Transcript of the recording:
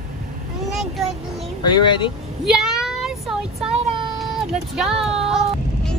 I'm not going to leave. Are you ready? Yeah, so excited! Let's go!